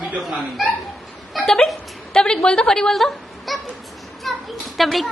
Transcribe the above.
બીજો પ્લાનિંગ કરીએ. તબડીક તબડીક બોલતો, ફરી બોલતો તબડીક.